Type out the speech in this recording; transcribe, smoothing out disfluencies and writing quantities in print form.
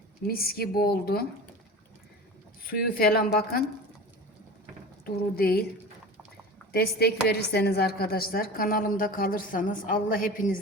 Mis gibi oldu. Suyu falan bakın. Duru değil. Destek verirseniz arkadaşlar, kanalımda kalırsanız Allah hepiniz.